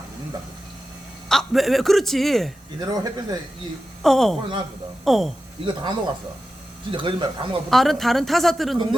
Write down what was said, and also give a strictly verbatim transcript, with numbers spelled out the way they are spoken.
녹는다. 아, 왜, 왜, 그렇지. 이대로 햇볕에 이 어, 어. 놔놨거든. 어. 이거 다 녹았어. 진짜 거짓말 다 녹아. 다른 다른 타사들은 녹는.